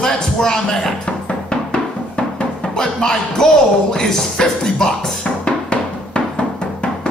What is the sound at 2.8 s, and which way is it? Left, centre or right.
Speech, centre.